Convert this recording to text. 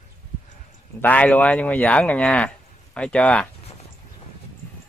Tay luôn á chứ không phải giỡn đâu nha. Thấy chưa?